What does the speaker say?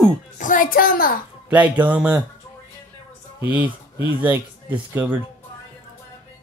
Clytoma. Clytoma. He's like discovered.